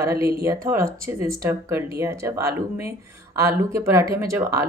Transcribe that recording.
ले लिया था और अच्छे से स्टफ कर लिया। जब आलू के पराठे में जब आलू